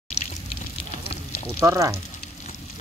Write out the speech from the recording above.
उतर रहा है।